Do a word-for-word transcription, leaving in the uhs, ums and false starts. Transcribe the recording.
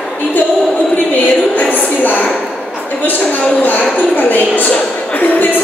Então, o primeiro a desfilar, eu vou chamar o Arthur Valente, com o